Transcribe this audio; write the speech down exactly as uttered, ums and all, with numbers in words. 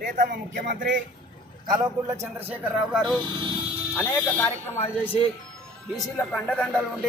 ప్రియతమ ముఖ్యమంత్రి కల్వకుంట్ల చంద్రశేఖరరావు గారు అనేక కార్యక్రమాలు చేసి బీసీలకు అండదండలు ఉండి.